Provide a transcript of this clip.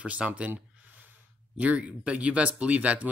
For something, but you best believe that.